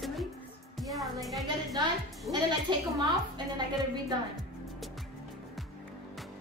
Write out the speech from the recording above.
Yeah, like I get it done, and then I take them off, and then I get it redone.